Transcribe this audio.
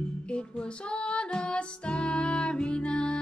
It was on a starry night.